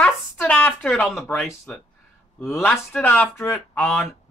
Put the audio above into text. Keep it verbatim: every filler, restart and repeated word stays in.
Lusted after it on the bracelet. Lusted after it on